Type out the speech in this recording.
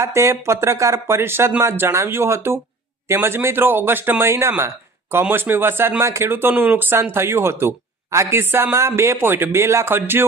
ખાતે પત્રકાર પરિષદમાં જણાવ્યું હતું. તેમજ મિત્રો, ઓગસ્ટ મહિનામાં કમોસમી વરસાદમાં ખેડૂતોનું નુકસાન થયું હતું. આ કિસ્સામાં 2.2 લાખ અરજીઓ.